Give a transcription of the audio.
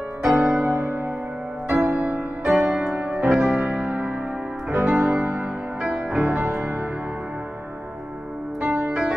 (no speech)